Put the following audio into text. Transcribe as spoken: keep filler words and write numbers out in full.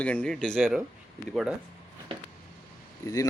అండి డిజైర్ ఇది కూడా. ఇది.